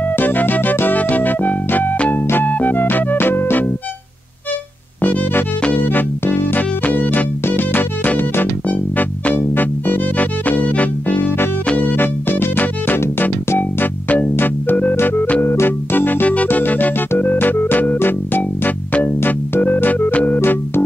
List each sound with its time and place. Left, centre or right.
0.0 s music: left
5.0 s music: left
14.3 s organ: left
15.4 s organ: left
16.4 s music: left
19.0 s organ: left
20.3 s music: left